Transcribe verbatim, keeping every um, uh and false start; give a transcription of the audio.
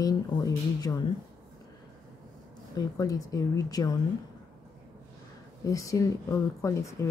Or a region, or you call it a region, you still, or we call it a.